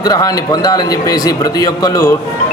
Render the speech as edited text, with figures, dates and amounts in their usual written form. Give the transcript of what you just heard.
అనుగ్రహాన్ని పొందాలని చెప్పేసి ప్రతి ఒక్కరు.